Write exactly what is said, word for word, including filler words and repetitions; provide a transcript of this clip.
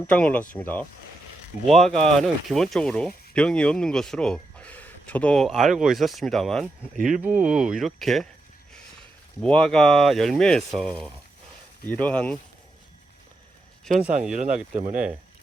깜짝 놀랐습니다. 무화과는 기본적으로 병이 없는 것으로 저도 알고 있었습니다만, 일부 이렇게 무화과 열매에서 이러한 현상이 일어나기 때문에.